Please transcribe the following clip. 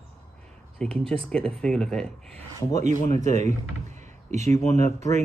So you can just get the feel of it. And what you want to do is you want to bring